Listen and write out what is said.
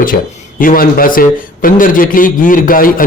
છે. યુવાન પાસે 15 જેટલી ગીર ગાય.